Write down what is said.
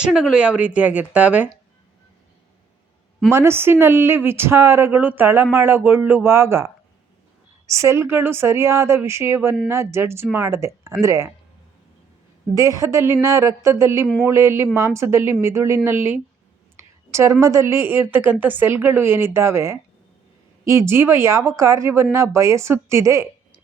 ಲಕ್ಷಣಗಳು ಯಾವ ರೀತಿಯಾಗಿರ್ತವೆ? ಮನಸ್ಸಿನಲ್ಲಿ ವಿಚಾರಗಳು ತಳಮಳಗೊಳ್ಳುವಾಗ ಸೆಲ್ಗಳು ಸರಿಯಾದ ವಿಷಯವನ್ನು ಜಡ್ಜ್ ಮಾಡದೆ, ಅಂದರೆ ದೇಹದಲ್ಲಿನ ರಕ್ತದಲ್ಲಿ, ಮೂಳೆಯಲ್ಲಿ, ಮಾಂಸದಲ್ಲಿ, ಮಿದುಳಿನಲ್ಲಿ, ಚರ್ಮದಲ್ಲಿ ಇರ್ತಕ್ಕಂಥ ಸೆಲ್ಗಳು ಏನಿದ್ದಾವೆ, ಈ ಜೀವ ಯಾವ ಕಾರ್ಯವನ್ನು ಬಯಸುತ್ತಿದೆ.